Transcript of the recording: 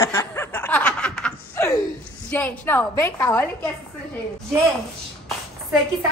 Gente, não, vem cá, olha aqui essa sujeira. Gente, isso aqui.